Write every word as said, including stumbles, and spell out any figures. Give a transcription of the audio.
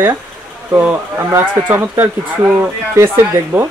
তো আমরা আজকে চমৎকার কিছু ড্রেসের দেখব।